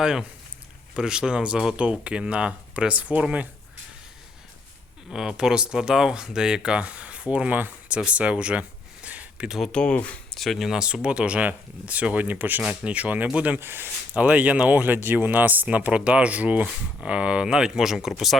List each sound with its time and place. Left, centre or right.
0.0 s speech: centre
5.1 s speech: centre
7.6 s a sound: right
9.7 s speech: centre
10.3 s speech: centre
10.7 s speech: centre
13.6 s speech: right
14.2 s speech: right; by 18.3 s centre